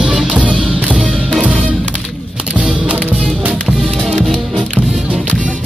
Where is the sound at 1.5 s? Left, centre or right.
Right.